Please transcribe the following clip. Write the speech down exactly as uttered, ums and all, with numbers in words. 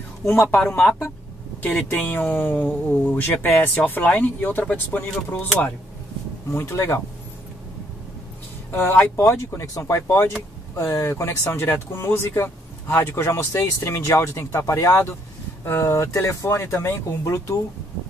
Uma para o mapa, que ele tem o, o G P S offline, e outra para disponível para o usuário. Muito legal. Uh, iPod, conexão com iPod, uh, conexão direto com música, rádio que eu já mostrei, streaming de áudio tem que estar pareado, uh, telefone também com Bluetooth.